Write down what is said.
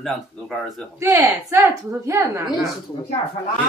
晾土豆干最好。对，这土豆片呢。吃土豆片儿，